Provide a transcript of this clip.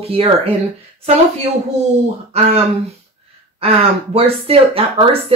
Year. And some of you who are still